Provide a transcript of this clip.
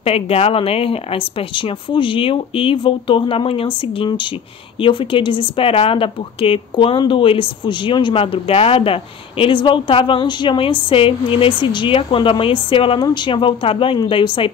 Pegá-la, né? A espertinha fugiu e voltou na manhã seguinte. E eu fiquei desesperada porque quando eles fugiam de madrugada, eles voltavam antes de amanhecer. E nesse dia, quando amanheceu, ela não tinha voltado ainda. Eu saí.